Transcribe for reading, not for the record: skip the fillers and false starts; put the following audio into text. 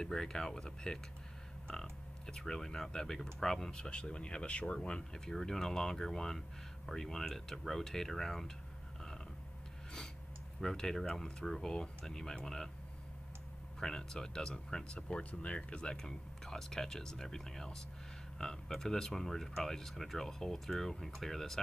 Break out with a pick. It's really not that big of a problem, especially when you have a short one. If you were doing a longer one or you wanted it to rotate around the through hole, then you might want to print it so it doesn't print supports in there, because that can cause catches and everything else. But for this one, we're probably just going to drill a hole through and clear this